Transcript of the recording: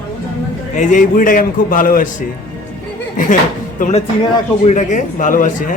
এই যে এই বুড়িটাকে আমি খুব ভালোবাসি, তোমরা চিনে রাখো বুড়িটাকে, ভালোবাসি। হ্যাঁ।